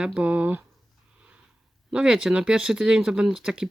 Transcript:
Bo no wiecie, no pierwszy tydzień to będzie taki.